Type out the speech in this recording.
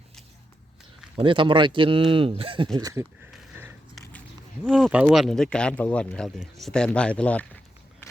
วันนี้ทำอะไรกิน โอ้ปลาอ้วนได้การปลาอ้วนครับนี่ standby ตลอด